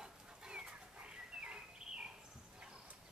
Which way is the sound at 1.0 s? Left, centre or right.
Right.